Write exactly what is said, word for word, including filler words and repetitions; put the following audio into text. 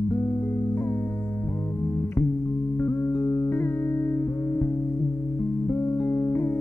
(no speech)